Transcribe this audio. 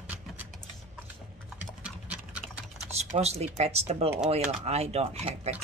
Supposedly vegetable oil. I don't have.